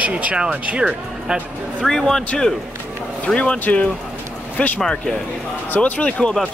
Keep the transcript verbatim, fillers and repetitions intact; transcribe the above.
Challenge here at three one two, three one two Fish Market. So what's really cool about